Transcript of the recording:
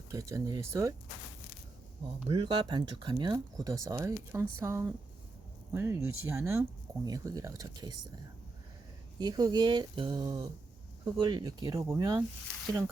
적혀있죠. 네일솔. 물과 반죽하면 굳어서 형성을 유지하는 공예 흙이라고 적혀 있어요. 이 흙을 이렇게 열어보면 이런.